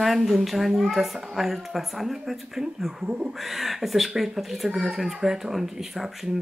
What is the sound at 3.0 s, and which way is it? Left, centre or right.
Speech, right.